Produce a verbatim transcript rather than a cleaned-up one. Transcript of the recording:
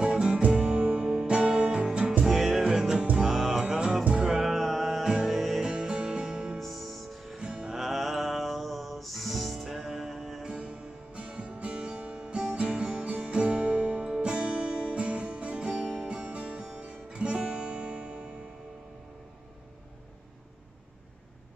Here in the power of Christ, I'll stand.